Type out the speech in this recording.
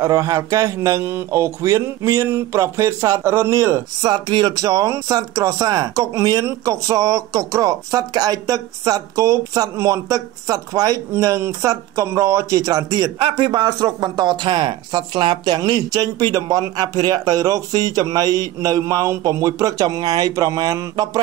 រហាលកេះនិងអូខ្វៀន មានប្រភេទសត្វរនាល សត្វក្រៀលខ្យង សត្វក្រសា កុកមានកុកស កុកក្រក សត្វក្អែកទឹក សត្វគោប សត្វមាន់ទឹក សត្វខ្វែក និងសត្វកម្រជាច្រើនទៀត។ អភិបាលស្រុកបន្តថា សត្វស្លាបទាំងនេះចេញពីតំបន់អភិរក្សទៅរកស៊ីចំណីនៅម៉ោង6ព្រឹក ចម្ងាយប្រមាណ